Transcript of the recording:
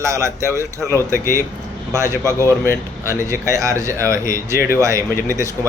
लागला त्यावेळेस ठरलं होतं की भाजपा गव्हर्नमेंट आणि जे काही हे JDU आहे, म्हणजे नितीश कुमार.